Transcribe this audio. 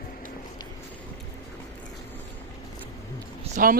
Sağımız.